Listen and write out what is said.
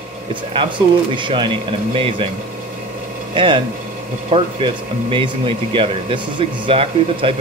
It's absolutely shiny and amazing, and the part fits amazingly together. This is exactly the type